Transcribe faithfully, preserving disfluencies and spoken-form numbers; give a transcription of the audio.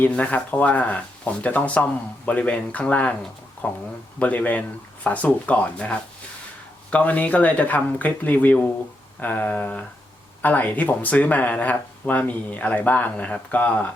นะครับ เพราะว่าผมจะต้องซ่อมบริเวณข้างล่างของบริเวณฝาสูบก่อนนะครับ ก็วันนี้ก็เลยจะทำคลิปรีวิวเอ่อ อะไหล่ที่ผมซื้อมานะครับ ว่ามีอะไรบ้างนะครับ ก็